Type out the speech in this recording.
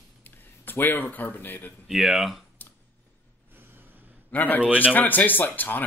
It's way overcarbonated. Yeah. Matter of fact, really it just kind of tastes like tonic.